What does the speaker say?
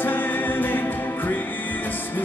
Titanic Christmas.